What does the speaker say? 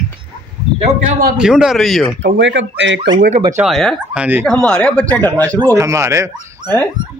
देखो क्या बात। क्यों डर रही हो? कौए का बच्चा आया है। हाँ जी। हमारे बच्चे डरना शुरू हो गए। हमारे हैं।